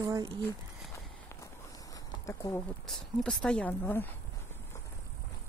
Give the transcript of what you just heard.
И такого вот непостоянного.